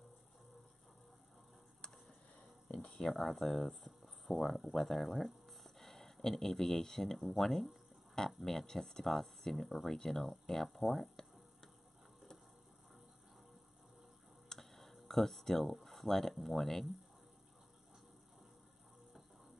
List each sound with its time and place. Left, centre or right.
2.7 s a sound: left
3.0 s speech: centre
3.3 s speech: centre
8.6 s speech: centre
14.6 s tick-tock: centre
15.7 s speech: centre